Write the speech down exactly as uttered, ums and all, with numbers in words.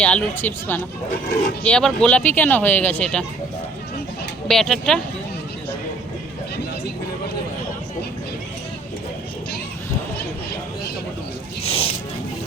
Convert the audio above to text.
আলুর চিপস বানা। এ আবার গোলাপি কেন হয়ে গেছে এটা ব্যাটারটা?